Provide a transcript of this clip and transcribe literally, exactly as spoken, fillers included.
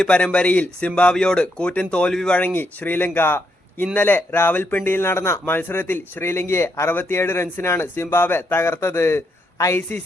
പരമ്പരയിൽ സിംബാബ്വെയോട് കൂറ്റൻ തോൽവി വഴങ്ങി ശ്രീലങ്ക. ഇന്നലെ റാവൽപിണ്ടിയിൽ നടന്ന മത്സരത്തിൽ ശ്രീലങ്കയെ അറുപത്തിയേഴ് റൺസിനാണ് സിംബാബ്വെ തകർത്തത്. I C.